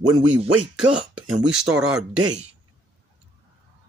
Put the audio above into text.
When we wake up and we start our day,